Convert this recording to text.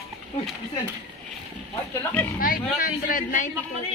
Uy, Giselle. Ay, lalaki. 592.